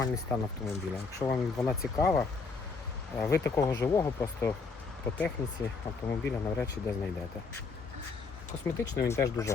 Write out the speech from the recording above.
Стан автомобіля. Якщо вам вона цікава, ви такого живого просто по техніці автомобіля навряд чи де знайдете. Косметично він теж дуже.